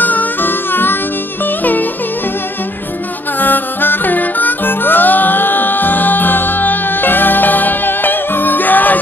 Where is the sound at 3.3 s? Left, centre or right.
Left.